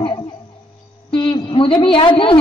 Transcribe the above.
कि मुझे भी याद नहीं है।